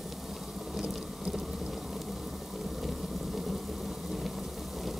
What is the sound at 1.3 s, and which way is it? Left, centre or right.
Thunder, centre.